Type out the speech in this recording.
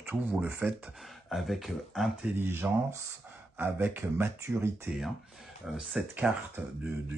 Vous le faites avec intelligence, avec maturité, hein. Cette carte du